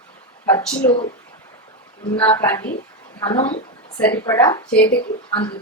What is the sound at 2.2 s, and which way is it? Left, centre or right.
Speech, centre.